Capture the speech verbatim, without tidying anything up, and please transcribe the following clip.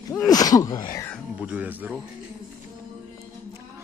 Буду я здоров.